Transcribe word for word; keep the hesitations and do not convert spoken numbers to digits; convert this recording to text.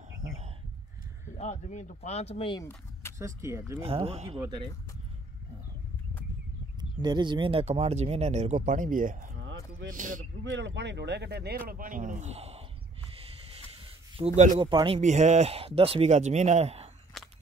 हाँ जमीन तो पांच में ही सस्ती है जमीन, हाँ? जोर की बहुत है। नेरी जमीन है, कमांड जमीन है, नेर को पानी भी है। हाँ ट्यूबवेल करे तो ट्यूबवेल वाला पानी ढोले कटे, नेर वाला पानी। ट्यूबवेल को पानी भी है। दस बीघा जमीन है।